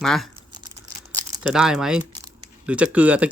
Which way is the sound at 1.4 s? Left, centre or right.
Centre.